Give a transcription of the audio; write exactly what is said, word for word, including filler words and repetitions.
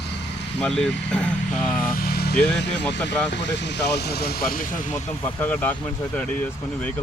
మళ్ళీ ఆ, ఏదైతే మొత్తం ట్రాన్స్పోర్టేషన్ కావాల్సినటువంటి పర్మిషన్స్ మొత్తం పక్కాగా డాక్యుమెంట్స్ అయితే రెడీ చేసుకుని వెహికల్.